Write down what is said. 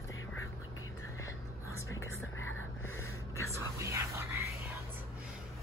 Today we're at La Quinta Inn, Las Vegas, Nevada. Guess what we have on our hands?